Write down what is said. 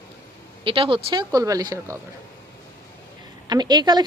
এটা হচ্ছে কোলবালিশের কভার। আমি এই কালেকশন।